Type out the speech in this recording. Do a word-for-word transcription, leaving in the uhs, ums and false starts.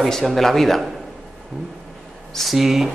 Visión de la vida. Si